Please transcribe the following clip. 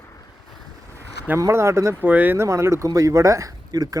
നമ്മളെ നാട്ടിൽ നിന്ന് പുഴയിൽ നിന്ന് മണലെടുക്കുമ്പോൾ ഇവിടെ എടുക്കണം.